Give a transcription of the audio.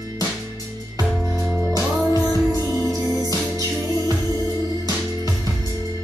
All I need is a dream.